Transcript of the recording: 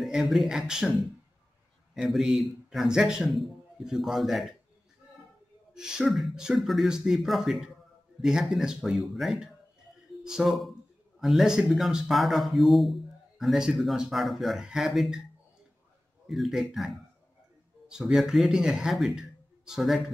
Every action, every transaction, if you call that, should produce the profit, the happiness for you, right? So unless it becomes part of you, unless it becomes part of your habit, it will take time. So we are creating a habit so that